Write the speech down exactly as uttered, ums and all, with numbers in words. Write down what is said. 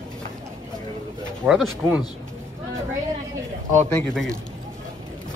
Where are the spoons? Uh, right in that case. Oh, thank you, thank you.